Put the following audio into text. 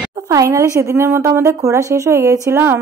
তো ফাইনালি সেদিনের মতো আমাদের ঘোরা শেষ হয়ে গিয়েছিল।